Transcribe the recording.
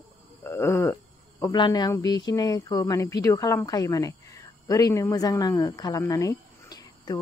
अब्लानो आं बेखिनिखौ माने भिडिअ खालामखायो, माने ओरैनो मोजां नाङो खालामनानै।